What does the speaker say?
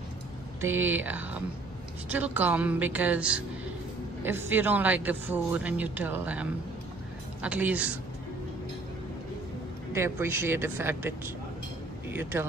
They still come because if you don't like the food and you tell them, at least they appreciate the fact that you tell.